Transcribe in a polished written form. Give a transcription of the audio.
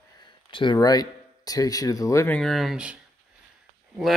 To the right takes you to the living rooms.